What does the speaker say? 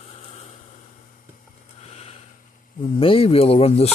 We may be able to run this